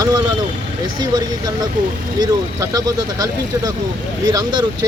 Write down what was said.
మానవులను ఎస్సీ వర్గీకరణకు మీరు చట్టబద్ధత కల్పించుటకు మీరందరూ.